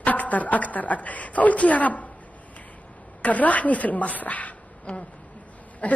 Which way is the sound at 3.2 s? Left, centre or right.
Left.